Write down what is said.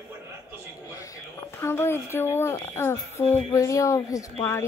I'll probably do a full video of his body.